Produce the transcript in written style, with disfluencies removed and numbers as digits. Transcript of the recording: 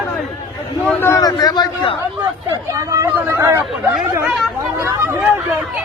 কোন ধরনের বেবাইকা? নিয়ে যান, নিয়ে যান।